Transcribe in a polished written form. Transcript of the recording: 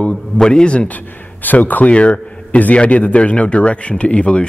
What isn't so clear is the idea that there's no direction to evolution.